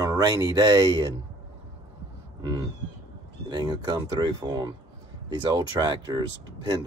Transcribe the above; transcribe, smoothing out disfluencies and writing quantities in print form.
On a rainy day, and it ain't gonna come through for them. These old tractors depend